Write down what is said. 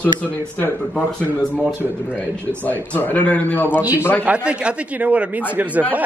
To a certain extent, but boxing, there's more to it than rage. It's like, sorry, I don't know anything about boxing, but I think you know what it means to get into a fight.